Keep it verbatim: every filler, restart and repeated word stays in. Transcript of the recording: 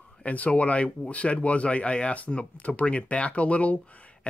And so what I said was I, I asked them to, to bring it back a little.